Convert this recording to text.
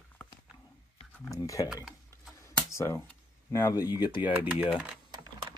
Okay, so now that you get the idea,